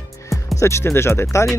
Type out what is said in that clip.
Să citim deja detaliile.